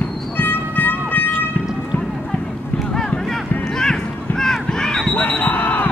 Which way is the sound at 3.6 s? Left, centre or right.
Centre.